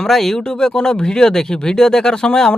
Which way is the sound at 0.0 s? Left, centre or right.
Centre.